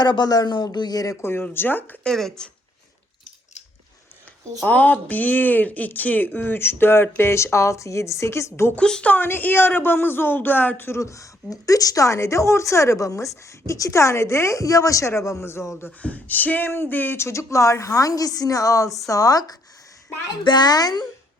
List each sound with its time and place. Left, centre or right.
0.0 s speech: left
1.2 s a man's voice: left
2.0 s a woman's voice: centre
4.6 s speech: left
8.7 s a woman's voice: centre
9.1 s a man's voice: left
11.0 s a woman's voice: left
15.9 s speech: left
20.4 s speech: left